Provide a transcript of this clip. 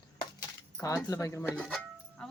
காற்றுல பயங்கரமாக அடிக்குது.